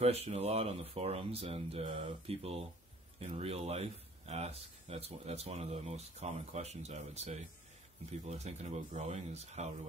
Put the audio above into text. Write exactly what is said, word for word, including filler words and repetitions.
Question a lot on the forums, and uh, people in real life ask. That's that's one of the most common questions, I would say, when people are thinking about growing, is how do